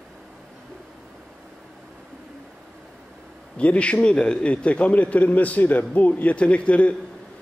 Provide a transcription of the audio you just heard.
Gelişimiyle, tekamül ettirilmesiyle bu yetenekleri